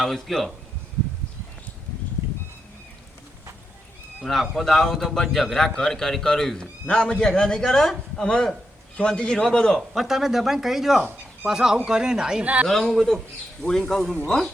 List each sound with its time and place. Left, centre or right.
0.0 s speech: centre
4.2 s a man's voice: centre
9.9 s speech: centre
12.6 s speech: centre